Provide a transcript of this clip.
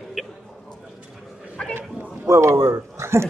Yeah. Okay. Whoa, whoa, whoa.